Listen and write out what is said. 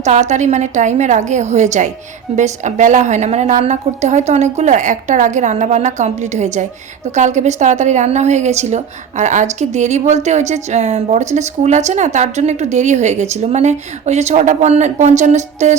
তাড়াতাড়ি মানে টাইমের আগে হয়ে যায়, বেশ বেলা হয় না, মানে রান্না করতে হয় তো অনেকগুলো, একটার আগে রান্না বান্না কমপ্লিট হয়ে যায়। তো কালকে বেশ তাড়াতাড়ি রান্না হয়ে গেছিলো। আর আজকে দেরি বলতে ওই যে বড় ছেলে স্কুল আছে না, তার জন্য একটু দেরি হয়ে গেছিলো। মানে ওই যে 6:55-তে।